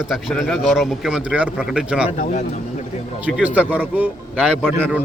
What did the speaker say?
తక్షణంగా గౌరవ ముఖ్యమంత్రి గారు ప్రకటించినారు. చికిత్స కొరకు గాయపడినటువంటి.